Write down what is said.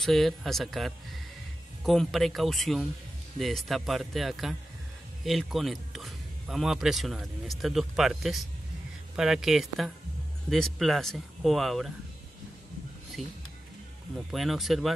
Proceder a sacar con precaución de esta parte de acá el conector. Vamos a presionar en estas dos partes para que esta desplace o abra, ¿sí? Como pueden observar.